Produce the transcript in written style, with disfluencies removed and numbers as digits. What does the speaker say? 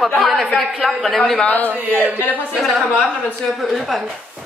Pigerne, for de plaprer nemlig meget. Eller prøv at se, hvad der kommer op, når man søger på ølbank.